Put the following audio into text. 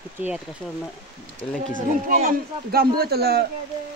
Kichi ya ko so ma. Gambu tala.